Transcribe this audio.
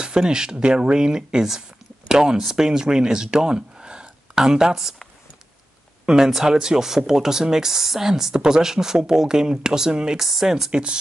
Finished. Their reign is done. Spain's reign is done. And that's mentality of football doesn't make sense. The possession football game doesn't make sense. It's